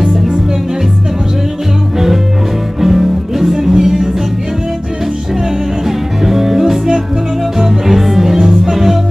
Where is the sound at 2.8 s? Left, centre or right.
Centre.